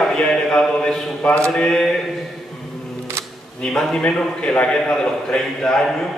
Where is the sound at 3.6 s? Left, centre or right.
Centre.